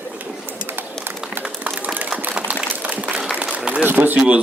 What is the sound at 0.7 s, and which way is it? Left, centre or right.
Run, right.